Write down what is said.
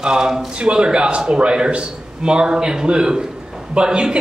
Two other gospel writers, Mark and Luke, but you can